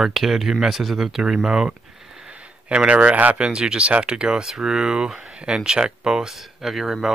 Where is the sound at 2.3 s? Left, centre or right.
Right; by 7.1 s centre.